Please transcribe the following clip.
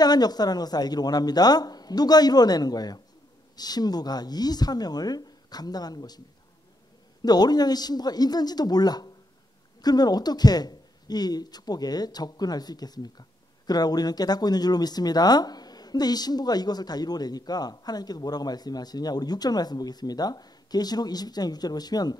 양한 역사라는 것을 알기를 원합니다. 누가 이루어내는 거예요? 신부가 이 사명을 감당하는 것입니다. 근데 어린 양의 신부가 있는지도 몰라. 그러면 어떻게 이 축복에 접근할 수 있겠습니까? 그러나 우리는 깨닫고 있는 줄로 믿습니다. 근데 이 신부가 이것을 다 이루어내니까 하나님께서 뭐라고 말씀하시느냐? 우리 6절 말씀 보겠습니다. 계시록 20장 6절 보시면.